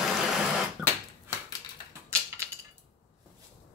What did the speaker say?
(no speech)